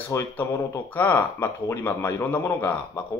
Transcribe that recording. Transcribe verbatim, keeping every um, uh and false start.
そういったものとか、まあ、通り魔、まあ、いろんなものが、まあ、こ